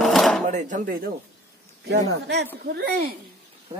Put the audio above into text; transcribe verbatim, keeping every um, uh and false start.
मड़े जंबे दो क्या ना।